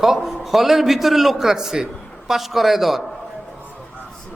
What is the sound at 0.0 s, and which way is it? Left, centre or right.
A man's voice, centre.